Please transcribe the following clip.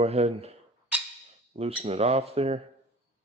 Go ahead and loosen it off there.